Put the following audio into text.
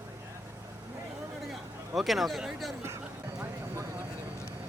ஓகேண்ணா, ஓகே.